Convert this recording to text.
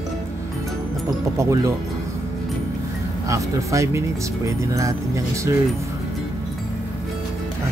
Na pagpapakulo. After 5 minutes, pwede na natin yung i-serve.